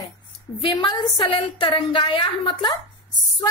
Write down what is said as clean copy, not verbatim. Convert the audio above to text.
विमल सलिल तरंगाया मतलब।